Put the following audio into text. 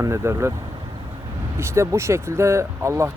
Zannederler. İşte bu şekilde Allah.